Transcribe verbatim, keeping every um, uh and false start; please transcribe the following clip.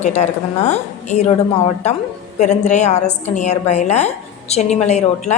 லொக்கேட்டாக இருக்குதுன்னா ஈரோடு மாவட்டம் பெருந்துறை ஆர்எஸ்க்கு நியர்பையில் சென்னிமலை ரோட்டில்.